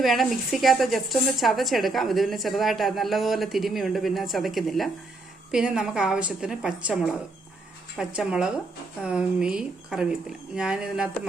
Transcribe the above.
വേണം മിക്സിക്കകത്ത് ജസ്റ്റ് ഒന്ന് ചതച്ചെടുക്കാം. ഇത് പിന്നെ ചെറുതായിട്ട് നല്ലതുപോലെ തിരുമിയുണ്ട്, പിന്നെ ചതയ്ക്കുന്നില്ല. പിന്നെ നമുക്ക് ആവശ്യത്തിന് പച്ചമുളക്, ഈ കറിവേപ്പില. ഞാനിതിനകത്ത്.